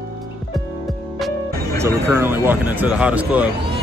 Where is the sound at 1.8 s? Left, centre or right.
Centre.